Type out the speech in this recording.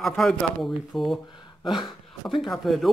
I've heard that one before. I think I've heard